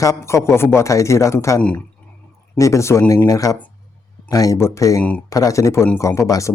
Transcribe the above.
ครับครอบครัวฟุตบอลไทยที่รักทุกท่าน นี่เป็นส่วนหนึ่งนะครับ ในบทเพลงพระราชนิพนธ์ของพระบาทสม